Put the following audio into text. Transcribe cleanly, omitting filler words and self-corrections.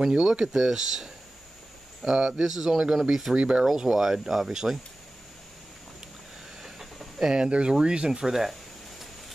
When you look at this, this is only going to be 3 barrels wide, obviously. And there's a reason for that.